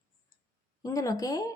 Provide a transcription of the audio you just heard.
ఇందులోకి.